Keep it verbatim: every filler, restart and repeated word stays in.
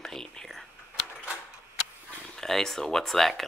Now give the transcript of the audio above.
Paint here. Okay, so what's that gonna